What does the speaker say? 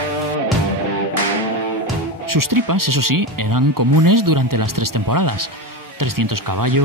Sus tripas, eso sí, eran comunes durante las tres temporadas. 300 caballos,